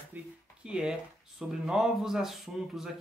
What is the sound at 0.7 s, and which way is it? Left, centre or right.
Speech, centre.